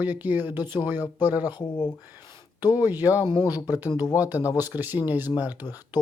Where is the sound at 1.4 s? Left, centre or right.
Left.